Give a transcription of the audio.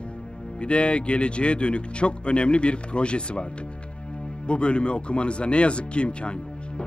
Bir de geleceğe dönük çok önemli bir projesi var dedi. Bu bölümü okumanıza ne yazık ki imkan yok.